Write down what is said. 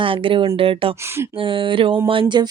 ആഗ്രഹമുണ്ട് കേട്ടോ. രോമാഞ്ചം.